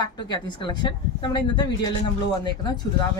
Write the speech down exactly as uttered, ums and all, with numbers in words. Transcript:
Back to Kathy's Collection. നമ്മുടെ ഇന്നത്തെ വീഡിയോയിൽ നമ്മൾ വന്നേക്കുന്ന ചുരിദാർ.